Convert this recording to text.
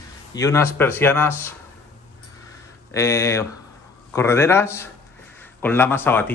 Y unas persianas correderas con lamas abatidas.